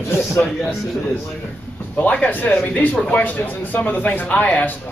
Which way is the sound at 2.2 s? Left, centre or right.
Left.